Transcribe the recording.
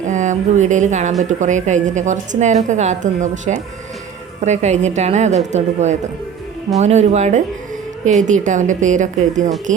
നമുക്ക് വീഡിയോയിൽ കാണാൻ പറ്റും. കുറേ കഴിഞ്ഞിട്ട് കുറച്ച് നേരമൊക്കെ കാത്തു നിന്നു, പക്ഷേ കുറേ കഴിഞ്ഞിട്ടാണ് അതെടുത്തുകൊണ്ട് പോയത്. മോൻ ഒരുപാട് എഴുതിയിട്ട് അവന്റെ പേരൊക്കെ എഴുതി നോക്കി.